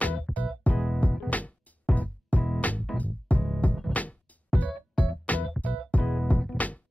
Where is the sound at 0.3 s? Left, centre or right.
Centre.